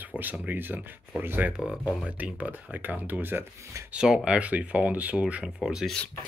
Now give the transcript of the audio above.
For some reason, for example, on my ThinkPad, I can't do that. So I actually found a solution for this.